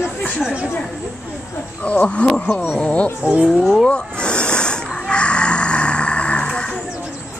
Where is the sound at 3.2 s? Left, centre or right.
Centre.